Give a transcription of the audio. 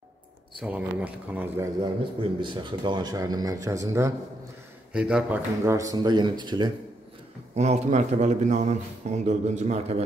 Salam hörmətli kanal izləyicilərimiz. Bu gün biz Xırdalan şəhərinin mərkəzində Heydər Parkının qarşısında yeni tikili 16 mərtəbəli binanın 14-cü mərtəbəsində.